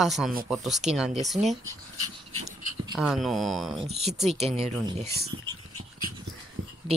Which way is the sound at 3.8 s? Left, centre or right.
Centre.